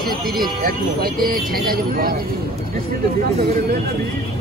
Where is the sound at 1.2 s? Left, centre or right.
Right.